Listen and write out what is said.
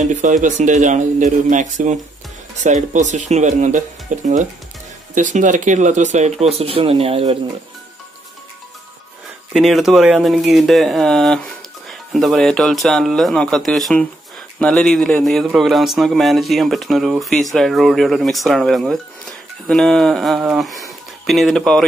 75% ആണ് ഇതിന്റെ ഒരു maximum side position വരുന്നത്. അത്യാവശ്യം തിരക്കേടില്ലാത്തൊരു സ്ലൈഡ് പൊസിഷൻ തന്നെയാണ് ഇത് വരുന്നത്. പിന്നെ എടുത്തു പറയാന്നുണ്ടെങ്കിൽ ഇതിന്റെ എന്താ പറയുക 12 ചാനലിൽ നമുക്ക് അത്യാവശ്യം നല്ല രീതിയിൽ ഏത് പ്രോഗ്രാംസ് നമുക്ക് മാനേജ് ചെയ്യാൻ പറ്റുന്നൊരു ഫീച്ചറായിട്ട് ഓഡിയോയുടെ ഒരു മിക്സറാണ് വരുന്നത്. ഇതിന് പിന്നെ ഇതിന്റെ പവർ.